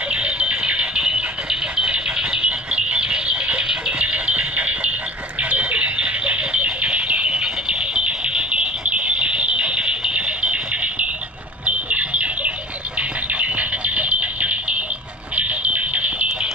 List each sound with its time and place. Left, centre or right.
0.1 s music: right
1.9 s a sound: right
15.3 s fire alarm: right